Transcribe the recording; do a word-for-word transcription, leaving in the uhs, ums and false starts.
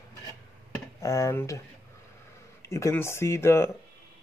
And you can see the